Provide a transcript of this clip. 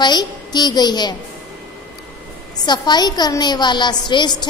की गई है। सफाई करने वाला श्रेष्ठ।